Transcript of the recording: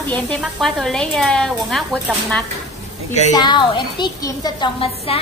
Thì em thấy mắc quá tôi lấy quần áo của chồng mặc. Thì sao? Em tiết kiệm cho chồng mà sao?